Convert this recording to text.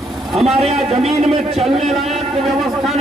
हमारे यहाँ जमीन में चलने लायक व्यवस्था।